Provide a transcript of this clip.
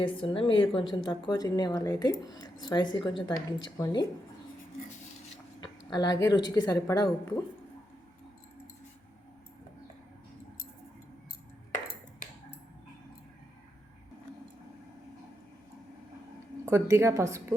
వేస్తున్నా. మీరు కొంచెం తక్కువ తినే వాళ్ళైతే స్పైసీ కొంచెం తగ్గించుకోండి. అలాగే రుచికి సరిపడా ఉప్పు, కొద్దిగా పసుపు.